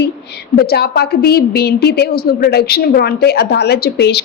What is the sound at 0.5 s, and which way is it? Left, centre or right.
A woman's voice, left.